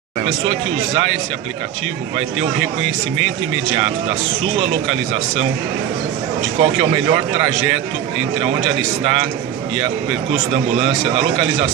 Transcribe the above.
A pessoa que usar esse aplicativo vai ter o reconhecimento imediato da sua localização, de qual que é o melhor trajeto entre onde ela está e o percurso da ambulância, da localização.